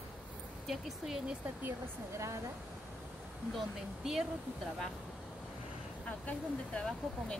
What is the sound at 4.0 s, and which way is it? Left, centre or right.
Speech, centre.